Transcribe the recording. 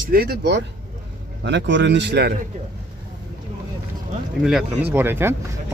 Ishlaydi, bor. Mana ko'rinishlari. Emulyatorimiz bor ekan.